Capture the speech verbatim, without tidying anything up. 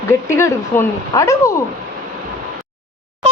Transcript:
గట్టిగా అడుగు, ఫోన్ని అడుగు.